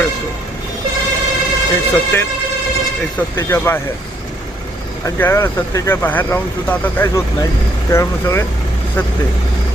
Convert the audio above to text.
असतो, एक सत्तेत, एक सत्तेच्या बाहेर. आणि ज्यावेळेला सत्तेच्या बाहेर राहून सुद्धा आता काहीच होत नाही, त्यावेळेला मग सगळे सत्तेत.